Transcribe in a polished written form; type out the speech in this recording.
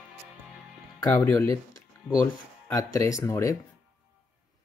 Cabriolet Golf A3 Norev.